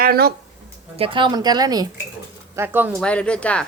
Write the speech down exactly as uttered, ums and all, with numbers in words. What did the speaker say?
นก จะเข้าเหมือนกันแล้วนี่ ตากล้องหมูไว้เลยด้วยจ้า